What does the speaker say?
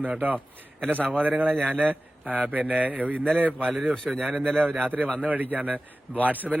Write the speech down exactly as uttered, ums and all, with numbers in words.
കേട്ടോ. എന്റെ സഹോദരങ്ങളെ, ഞാൻ പിന്നെ ഇന്നലെ പലരും, ഞാൻ ഇന്നലെ രാത്രി വന്ന വഴിക്കാണ് വാട്സപ്പിൽ.